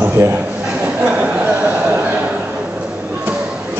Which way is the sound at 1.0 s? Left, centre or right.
Centre.